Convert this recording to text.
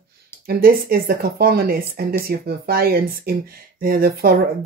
And this is de gevangenis. En this is je vijand in de.